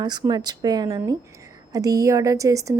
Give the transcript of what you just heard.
Mask మర్చిపోయానని. అది ఈ order చేస్తున్న.